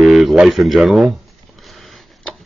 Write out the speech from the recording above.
With life in general.